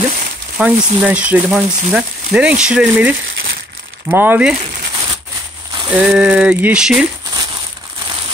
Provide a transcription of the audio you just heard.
Hangisinden şişirelim, hangisinden? Ne renk şişirelim Elif? Mavi, yeşil.